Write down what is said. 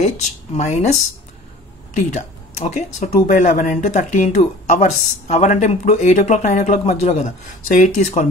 H minus theta. Okay, so 2/11 into 30 into hours. Hour అంటే ఇప్పుడు 8 o'clock 9 o'clock మధ్యలో కదా, సో 8 తీసుకోవాలి.